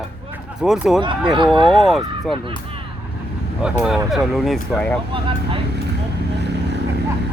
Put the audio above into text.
0-0นี่โห ส้น โอ้โหส้นลูกนี้สวยครับ